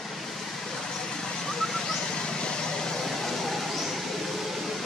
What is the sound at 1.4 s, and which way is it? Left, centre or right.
Vehicle, centre.